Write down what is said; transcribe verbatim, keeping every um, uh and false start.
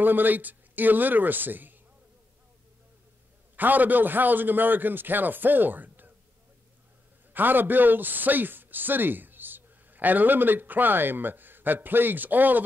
Eliminate illiteracy. How to build housing Americans can afford. How to build safe cities and eliminate crime that plagues all of